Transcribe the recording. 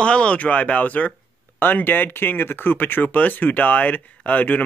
Hello, Dry Bowser, undead king of the Koopa Troopas who died due to